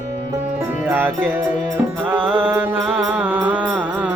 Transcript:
আকের খানা।